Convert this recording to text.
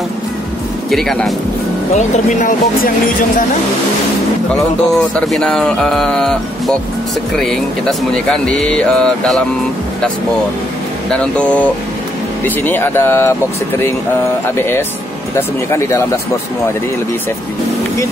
Kiri kanan. Kalau terminal box yang di ujung sana? Kalau untuk terminal box sekring kita sembunyikan di dalam dashboard. Dan untuk di sini ada box sekring ABS, kita sembunyikan di dalam dashboard semua, jadi lebih safety. Mungkin.